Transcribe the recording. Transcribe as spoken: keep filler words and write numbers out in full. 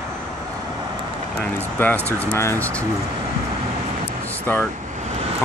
And these bastards managed to start.